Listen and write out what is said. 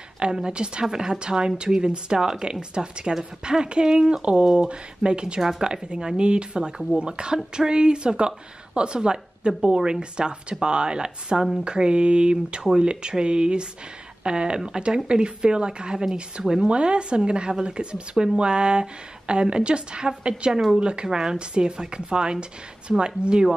And I just haven't had time to even start getting stuff together for packing or making sure I've got everything I need for like a warmer country. So I've got lots of like the boring stuff to buy, like sun cream, toiletries. I don't really feel like I have any swimwear, so I'm going to have a look at some swimwear and just have a general look around to see if I can find some like new